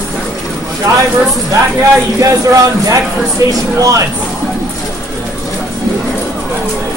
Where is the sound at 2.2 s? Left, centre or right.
Right.